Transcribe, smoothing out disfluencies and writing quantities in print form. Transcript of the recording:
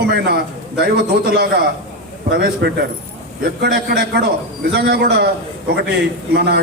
దైవ దూతలాగా ప్రవేశపెట్టారు. ఎక్కడెక్కడెక్కడో నిజంగా కూడా ఒకటి మన.